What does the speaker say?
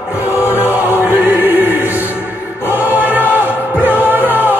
Pro nobis, ora pro.